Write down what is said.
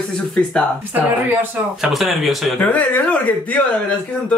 Soy surfista. Está nervioso. Se ha puesto nervioso, yo creo. Me puse nervioso porque, tío, la verdad es que son todos